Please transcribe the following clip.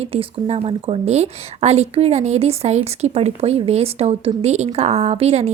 తీసుకున్నాం అనుకోండి, ఆ లిక్విడ్ అనేది సైడ్స్కి పడిపోయి వేస్ట్ అవుతుంది. ఇంకా ఆ ఆవిరి అనేది.